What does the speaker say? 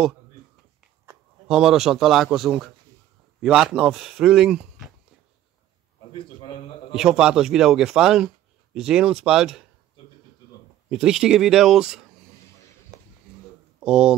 Hamarosan találkozunk. Wir warten auf Frühling. Ich hoffe, hat euch Video gefallen. Wir sehen uns bald mit richtigen Videos. Und